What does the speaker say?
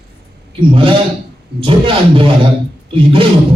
की मला जो काय अनुभव आला तो इकडे नको.